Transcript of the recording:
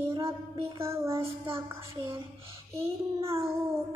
Rabbika wastaghfir innahu.